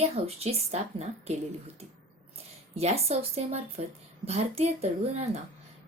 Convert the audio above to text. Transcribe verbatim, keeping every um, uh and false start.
हाऊसची स्थापना केलेली होती. या संस्थेमार्फत भारतीय तरुणांना.